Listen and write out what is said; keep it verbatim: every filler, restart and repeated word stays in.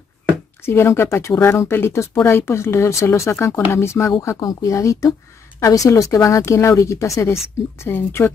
Si vieron que apachurraron pelitos por ahí, pues se los sacan con la misma aguja con cuidadito. A veces los que van aquí en la orillita se, des, se enchuecan.